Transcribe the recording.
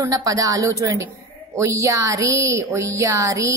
ఉన్న పదాలు చూడండి. ఒయ్యారి, ఒయ్యారి.